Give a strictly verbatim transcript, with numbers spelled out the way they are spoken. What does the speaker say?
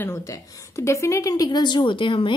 होता है। तो डेफिनेट इंटीग्रल्स जो होते हैं हमें।